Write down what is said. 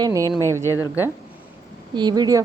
నేను మీ విజయదుర్గ. ఈ వీడియో.